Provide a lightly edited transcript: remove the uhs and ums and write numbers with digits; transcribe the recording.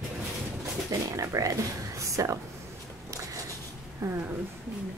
Banana bread. So,